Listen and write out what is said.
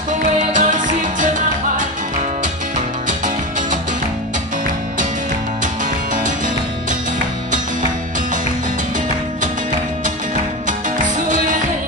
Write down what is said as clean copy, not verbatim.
Where you gonna sleep tonight? So.